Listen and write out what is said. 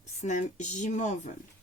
snem zimowym.